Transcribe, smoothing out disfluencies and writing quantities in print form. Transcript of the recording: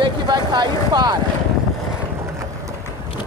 Vê que vai cair, para.